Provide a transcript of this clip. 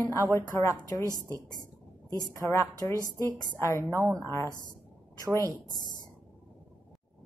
Our characteristics. These characteristics are known as traits.